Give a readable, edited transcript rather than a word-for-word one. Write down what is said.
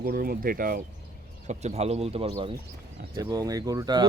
গরুর মধ্যে এটা সবচেয়ে ভালো বলতে পারবো আমি। এবং এই গরুটা।